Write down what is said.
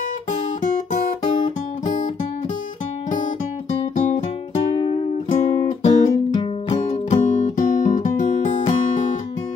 (no speech)